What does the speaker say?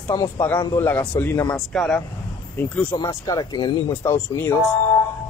Estamos pagando la gasolina más cara, incluso más cara que en el mismo Estados Unidos.